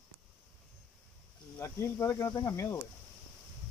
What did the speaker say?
Aquí el peor es que no tengas miedo, güey.